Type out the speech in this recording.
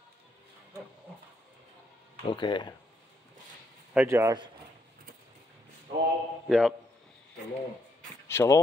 Okay. Hi, Josh. Hello. Yep. Shalom. Shalom.